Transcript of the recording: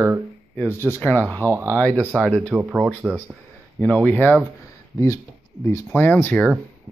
Is just kind of how I decided to approach this. You know, we have these plans here.